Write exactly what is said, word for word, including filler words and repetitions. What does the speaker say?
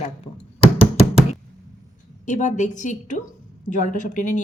রাখবো। এবার দেখছি একটু জলটা সব টেনে নিয়ে।